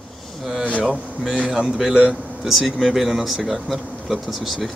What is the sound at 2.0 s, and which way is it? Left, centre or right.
Speech, centre.